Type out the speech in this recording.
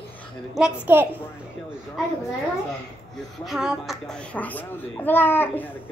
Next kit. I literally have a crush over that.